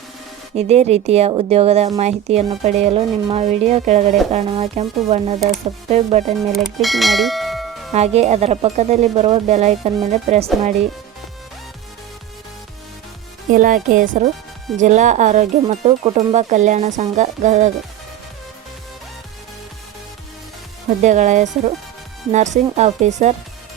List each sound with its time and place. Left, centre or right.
0.5 s a woman's voice: centre
6.5 s speech: centre
7.9 s a woman's voice: centre
13.5 s a woman's voice: centre
21.0 s a woman's voice: centre